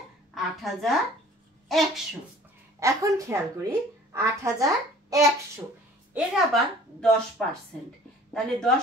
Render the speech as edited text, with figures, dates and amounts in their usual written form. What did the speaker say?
8,100। এখন খেয়াল করি 8,100 এর আবার 10%, তাহলে 10।